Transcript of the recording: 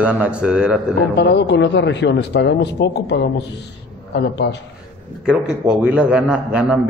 Acceder a tener. Comparado con otras regiones, ¿pagamos poco, pagamos a la par? Creo que Coahuila ganan.